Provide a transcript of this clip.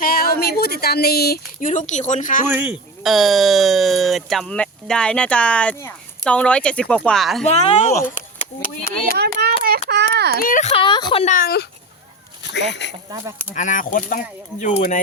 แพลวมีผู้ติดตามใน YouTube กี่คนคะ เออจำไม่ได้น่าจะ270กว่า ว้าว ยอดมากเลยค่ะ นี่นะคะคนดัง อนาคตต้องอยู่ใน